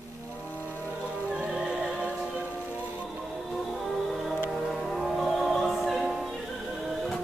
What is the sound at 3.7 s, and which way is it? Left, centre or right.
Music, centre.